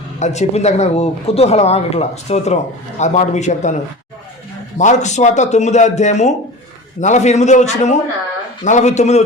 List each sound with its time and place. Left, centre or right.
0.2 s speech: left
4.8 s speech: left